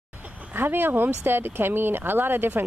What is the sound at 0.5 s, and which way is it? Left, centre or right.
Speech, right.